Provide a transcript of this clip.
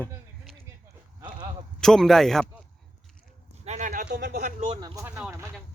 เอาครับ ชมได้ครับ นั่นๆเอาตัวมันบ่ทันโลนน่ะบ่ทันเน่าน่ะมันยัง